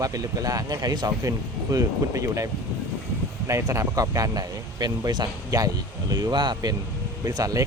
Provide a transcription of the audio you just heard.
ว่าเป็น regular เงื่อนไขที่ 2 คือคุณไปอยู่ในสถานประกอบการไหน เป็นบริษัทใหญ่หรือว่าเป็นบริษัทเล็ก